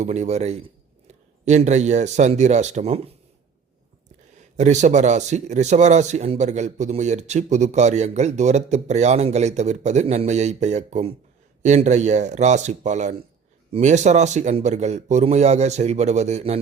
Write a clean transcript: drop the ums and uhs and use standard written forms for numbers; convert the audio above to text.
மணி வரை. இன்றைய சந்திராஷ்டமம். ரிஷபராசி. ரிஷபராசி அன்பர்கள் புதுமுயற்சி, புது காரியங்கள், தூரத்து பிரயாணங்களை தவிர்ப்பது நன்மையை பயக்கும். இன்றைய ராசி பலன். மேசராசி அன்பர்கள் பொறுமையாக செயல்படுவது.